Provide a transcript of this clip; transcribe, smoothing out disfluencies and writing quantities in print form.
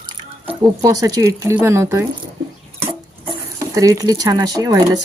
उपवासाची इडली बनवतोय, तर इडली छान अशी व्हायला.